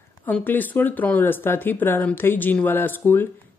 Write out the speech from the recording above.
અંકલેશ્વર ત્રણ રસ્તાથી પ્રારંભ થઈ જીનવાલા સ્કૂલ.